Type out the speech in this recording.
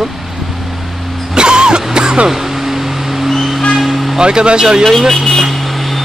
Arkadaşlar yayını...